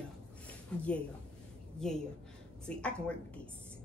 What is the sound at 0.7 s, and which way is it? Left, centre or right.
A woman's voice, centre.